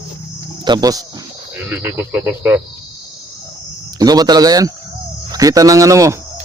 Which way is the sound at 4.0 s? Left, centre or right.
Centre.